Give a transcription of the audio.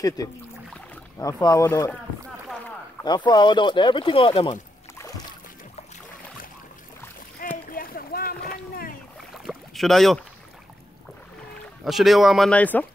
Kitty. And forward out. And forward out there. Everything out there, man. Hey, you have to warm and nice. Should I you? I should you warm and nice, huh?